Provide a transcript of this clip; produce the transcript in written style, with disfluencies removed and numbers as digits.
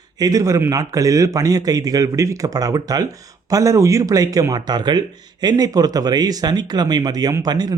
எதிர்வரும் நாட்களில் பணைய கைதிகள் விடுவிக்கப்படாவிட்டால் பலர் உயிர் பிழைக்க மாட்டார்கள். என்னை பொறுத்தவரை சனிக்கிழமை மதியம் 12.